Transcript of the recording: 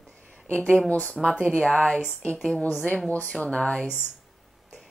Em termos materiais, em termos emocionais.